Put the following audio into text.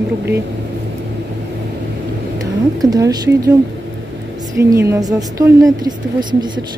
Рублей. Так, дальше идем. Свинина застольная 386.